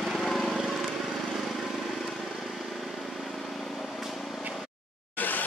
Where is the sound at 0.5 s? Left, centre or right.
Centre.